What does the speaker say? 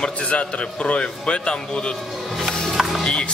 Амортизаторы Pro FB там будут. И